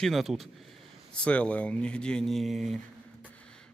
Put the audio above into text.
Тут целая, он нигде не.